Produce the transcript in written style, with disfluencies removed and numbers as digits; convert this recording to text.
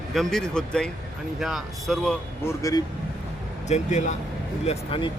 गंभीर होत जाईल आणि ह्या सर्व गोरगरीब जनतेला, इथल्या स्थानिक.